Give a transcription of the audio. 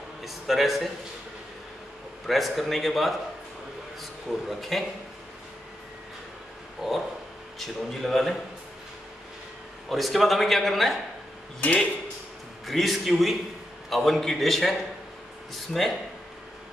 इस तरह से प्रेस करने के बाद इसको रखें और चिरौंजी लगा लें। और इसके बाद हमें क्या करना है, ये ग्रीस की हुई अवन की डिश है, इसमें।